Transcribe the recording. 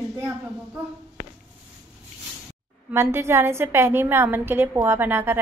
मिलते हैं आप लोगों को। मंदिर जाने से पहले मैं अमन के लिए पोहा बनाकर।